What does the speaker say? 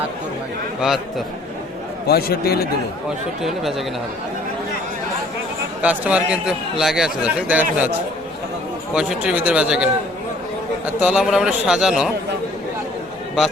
72। 65 হলে দেবো। 65 হলে বেচা কেনা হবে। কাস্টমার কিন্তু লাগে আছে দর্শক, দেখাশোনা হচ্ছে। 65-র ভিতরে বেচা কেনা। আর তলা মোটামুটি সাজানো।